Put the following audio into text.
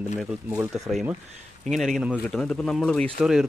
മുകളിലത്തെ ഫ്രെയിം ഇങ്ങനെയായിരിക്കും നമുക്ക് കിട്ടുന്നത്. ഇതിപ്പോൾ നമ്മൾ റീസ്റ്റോർ ചെയ്തൊരു.